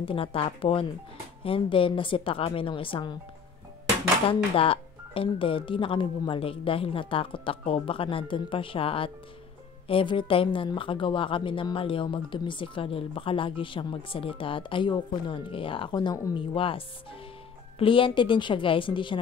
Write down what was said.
Tinatapon. And then, nasita kami nung isang matanda. And then, di na kami bumalik dahil natakot ako. Baka nandun pa siya at every time na makagawa kami ng mali o magdumi si Khalil, baka lagi siyang magsalita at ayoko nun. Kaya ako nang umiwas. Kliyente din siya, guys, hindi siya.